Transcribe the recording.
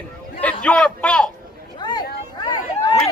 It's your fault. We